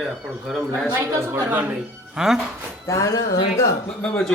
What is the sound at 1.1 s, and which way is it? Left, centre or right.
Speech, right.